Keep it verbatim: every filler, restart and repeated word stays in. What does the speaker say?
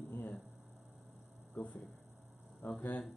N. Go figure. Okay.